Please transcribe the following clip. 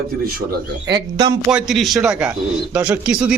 3500 টাকা। একদম 3500 টাকা। দর্শক, কিছুদিন।